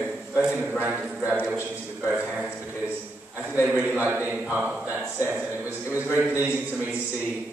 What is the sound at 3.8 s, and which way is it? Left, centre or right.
A man's voice, right.